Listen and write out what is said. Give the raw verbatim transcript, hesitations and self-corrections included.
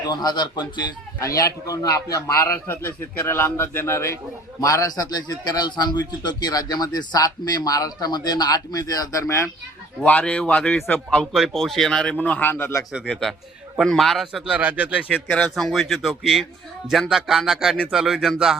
दोन हजार पंचवीस आणि या ठिकाणी आपल्या महाराष्ट्रातल्या शेतकऱ्याला अंदाज देणार आहे. महाराष्ट्रातल्या शेतकऱ्याला सांगू इच्छितो की राज्यामध्ये सात मे महाराष्ट्रामध्ये आणि आठ मे दरम्यान वारे वादळीसह अवकाळी पाऊस येणार आहे, म्हणून हा अंदाज लक्षात घ्यायचा. पण महाराष्ट्रातल्या राज्यातल्या शेतकऱ्याला सांगू इच्छितो की ज्यांचा कांदा काढणी चालू आहे, ज्यांचा.